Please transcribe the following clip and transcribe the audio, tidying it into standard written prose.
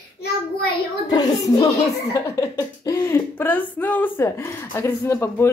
Ногой. Проснулся. Проснулся. А Кристина побольше.